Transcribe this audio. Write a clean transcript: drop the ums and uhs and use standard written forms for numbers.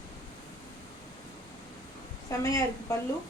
செம்மையாக இருக்குது பல்லு.